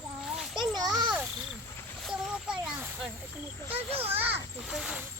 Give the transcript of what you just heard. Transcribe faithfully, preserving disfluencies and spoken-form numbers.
Cái nữa. Tôi mua cái rồi. Tôi.